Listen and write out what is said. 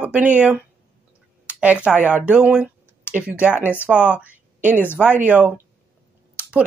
Up in here, ask how y'all doing. If you gotten this far in this video, put